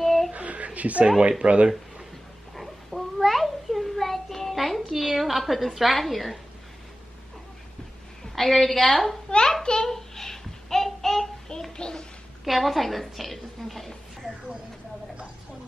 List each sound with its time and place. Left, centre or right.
0.0 s a sound: centre
0.3 s a sound: right
0.7 s speech: right
2.5 s a sound: centre
5.0 s a woman's voice: centre
8.4 s a woman's voice: centre
9.6 s a child's voice: left
9.8 s child singing: centre
11.7 s a child's voice: left
12.4 s a woman's voice: centre